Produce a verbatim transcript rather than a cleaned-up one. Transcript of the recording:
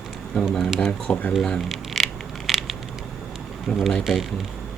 แล้วก็มาด้านขอบด้านล่าง แล้วก็ไล่ไปตรง